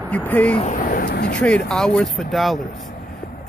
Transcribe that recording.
You trade hours for dollars.